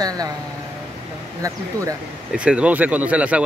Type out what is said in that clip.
La cultura. Excelente. Vamos a conocer las aguas.